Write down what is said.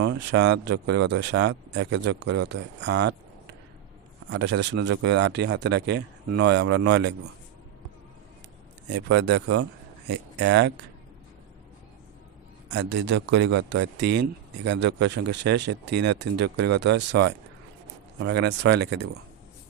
7 যোগ করে কত হয় 7, 1 যোগ করে কত হয় 8, 8-এর সাথে 0 যোগ করে 8ই হাতে রাখে 9, আমরা 9 লিখব। এরপর দেখো এই 1 আর 2 যোগ করে কত হয় 3, এখানে যোগ করার সংখ্যা শেষ, এই 3 আর 3 যোগ করে কত হয় 6, আমরা এখানে 6 লিখে দেব।